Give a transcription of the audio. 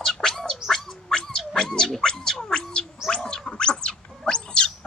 Ndak buliah.